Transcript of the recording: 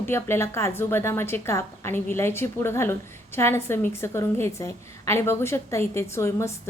आपल्याला काजू बदामाचे काप आणि विलायची पूड घालून छान असं मिक्स करून घ्यायचं आहे. आणि बघू शकता इथे सोय मस्त.